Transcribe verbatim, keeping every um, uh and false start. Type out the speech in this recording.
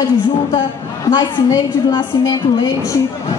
Adjunta Naicineide do Nascimento Leite.